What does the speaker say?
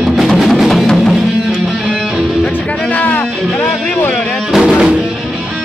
Παίξε κανένα γρήγορο, ρε.